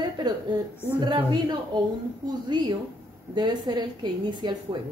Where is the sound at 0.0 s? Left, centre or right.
Right.